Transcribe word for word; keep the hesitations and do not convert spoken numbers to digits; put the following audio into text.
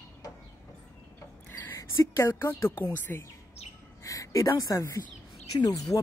Si quelqu'un te conseille et dans sa vie, tu ne vois